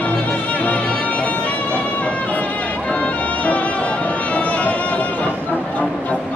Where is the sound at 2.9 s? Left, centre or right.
Left.